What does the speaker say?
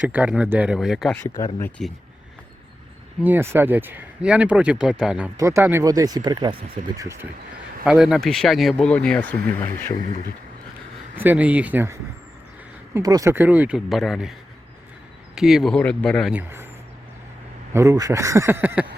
Шикарне дерево, яка шикарна тінь. Ні, садять. Я не проти платана. Платани в Одесі прекрасно себе чувствують. Але на піщаній Оболоні я сумніваюся, що вони будуть. Це не їхня. Ну, просто керують тут барани. Київ — город баранів. Груша.